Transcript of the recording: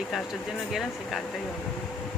এই কাজটার জন্য গেলাম, সেই কাজটাই হলো না।